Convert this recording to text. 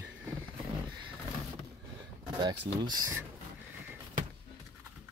Back's loose.